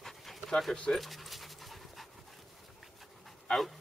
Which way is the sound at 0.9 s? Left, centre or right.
Centre.